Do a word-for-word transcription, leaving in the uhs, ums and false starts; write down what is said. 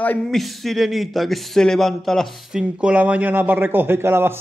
Ay, mi sirenita que se levanta a las cinco de la mañana para recoger calabacita.